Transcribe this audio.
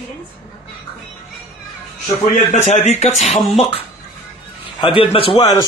شوفوا لي البنات هذه كتحمق، هذه البنات واعرة.